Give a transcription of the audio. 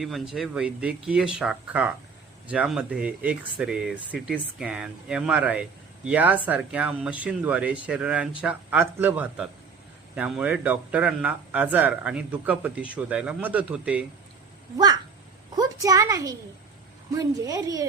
म्हणजे वैद्यकीय शाखा, ज्यामध्ये X-ray, CT scan, MRI यासारख्या मशीनद्वारे शरीराच्या आतलं पाहतात. त्यामुळे डॉक्टरांना आजार आणि दुखापती शोधायला मदत होते. वा, खूप छान आहे हे. म्हणजे.